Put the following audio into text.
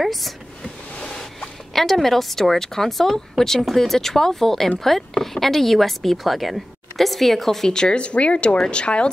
And a middle storage console, which includes a 12-volt input and a USB plug-in. This vehicle features rear door child